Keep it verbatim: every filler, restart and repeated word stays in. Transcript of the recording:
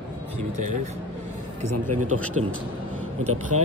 vier Meter elf. Gesamtlänge doch stimmt. Und der Preis?